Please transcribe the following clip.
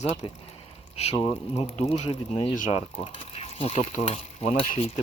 Сказати, що ну дуже від неї жарко. Ну, тобто вона ще й